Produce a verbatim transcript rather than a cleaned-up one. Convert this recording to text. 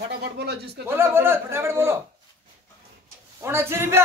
फटाफट बोलो जिसको बोलो बोलो फटाफट बोलो। उनासी रुपया।